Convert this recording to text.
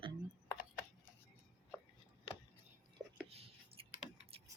Ano?